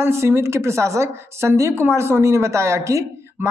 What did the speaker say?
सीमित के प्रशासक संदीप कुमार सोनी ने बताया कि।